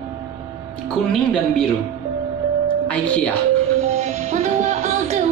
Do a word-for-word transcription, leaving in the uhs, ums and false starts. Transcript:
Kuning dan biru. IKEA.